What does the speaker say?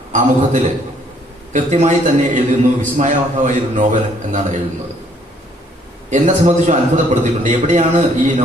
ആമുഖത്തിൽ കൃത്യമായി തന്നെ എഴുതുന്നു, വിസ്മയാവഹമായ ഒരു നോവൽ എന്നാണ് എഴുതുന്നത്. എന്നെ സംബന്ധിച്ച് അത്ഭുതപ്പെടുത്തിയിട്ടുണ്ട്. എവിടെയാണ് ഈ